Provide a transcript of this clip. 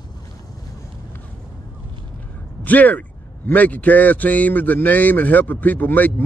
Jerry, Make It Cash Team is the name and helping people make